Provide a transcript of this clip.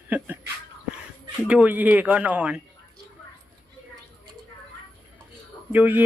ยูยีก็นอน ยูยี